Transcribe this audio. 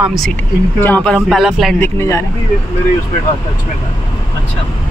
City, जहाँ पर हम पहला फ्लैट देखने जा रहे हैं। मेरे उसमें था, टच में था। अच्छा।